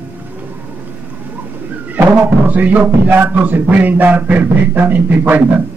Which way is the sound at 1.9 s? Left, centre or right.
Right.